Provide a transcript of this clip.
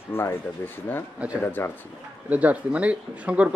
না, এটা দেশি না, এটা জার্সি। এটা জার্সি মানে সংকর।